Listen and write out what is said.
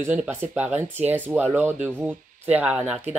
Besoin de passer par un tiers ou alors de vous faire arnaquer.